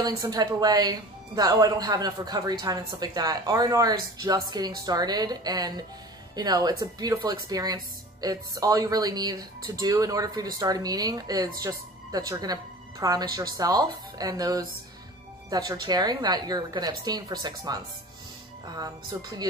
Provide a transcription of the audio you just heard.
Feeling some type of way that, oh, I don't have enough recovery time and stuff like that. R&R is just getting started, and you know, it's a beautiful experience. It's all you really need to do in order for you to start a meeting is just that you're going to promise yourself and those that you're chairing that you're going to abstain for 6 months. So please.